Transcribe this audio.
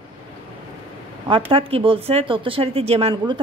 অর্থাৎ কি বলছে, তথ্য সারিতে যে মানগুলো